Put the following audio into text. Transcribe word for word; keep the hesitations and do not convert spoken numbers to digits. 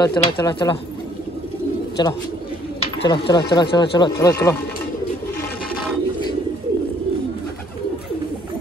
चलो चलो चलो चलो चलो चलो चलो चलो चलो चलो चलो।